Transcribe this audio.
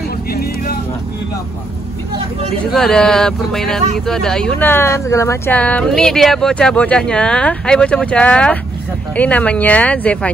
Di situ ada permainan gitu, ada ayunan segala macam. Ini dia bocah-bocahnya. Hai bocah-bocah. Ini namanya Zevanya.